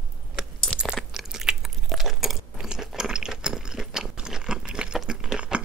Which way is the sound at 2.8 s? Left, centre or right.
Centre.